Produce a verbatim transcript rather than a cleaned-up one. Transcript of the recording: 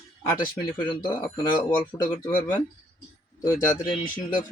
আঠাশ মিলি পর্যন্ত আপনারা ওয়াল ফুটা করতে পারবেন। তো যাদের এই মেশিনগুলো।